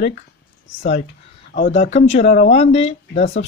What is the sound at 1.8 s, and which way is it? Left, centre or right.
Speech, left.